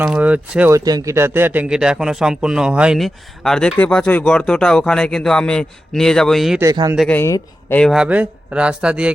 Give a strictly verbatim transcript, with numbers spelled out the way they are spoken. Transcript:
হচ্ছে ওই ট্যাঙ্কিটাতে, ট্যাঙ্কিটা এখনও সম্পূর্ণ হয়নি। আর দেখতে পাচ্ছ ওই গর্তটা, ওখানে কিন্তু আমি নিয়ে যাব ইট, এখান থেকে ইট এইভাবে রাস্তা দিয়ে।